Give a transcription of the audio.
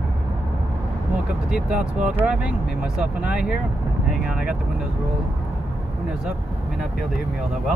Welcome to Deep Thoughts While Driving. Me, myself, and I here. Hang on, I got the windows rolled, windows up. You may not be able to hear me all that well.